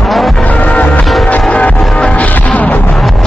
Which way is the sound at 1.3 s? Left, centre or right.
Left.